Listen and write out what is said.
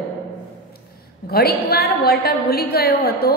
ઘડીક વાર વોલ્ટર ભૂલી ગયો હતો.